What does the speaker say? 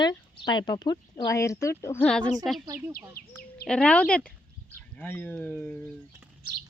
पायपा फूट, wire तूट, अजून काय? रुपये देऊ का? राहू देत. काय?